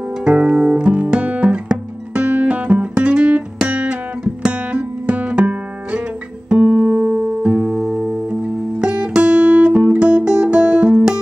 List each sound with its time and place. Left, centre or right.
0.2 s music: centre